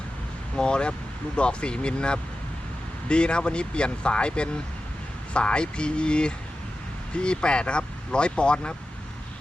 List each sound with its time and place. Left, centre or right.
0.5 s speech: left